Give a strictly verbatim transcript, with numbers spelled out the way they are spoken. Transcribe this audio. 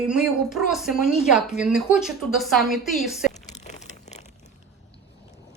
І ми його просимо, ніяк він не хоче туди сам іти і все.